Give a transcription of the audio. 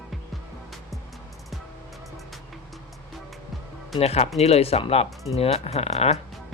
นะครับ นี่เลยสำหรับเนื้อหา